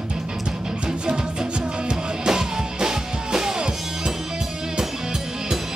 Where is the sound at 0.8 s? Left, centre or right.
Right.